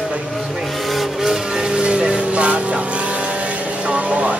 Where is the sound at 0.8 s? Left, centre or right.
Centre.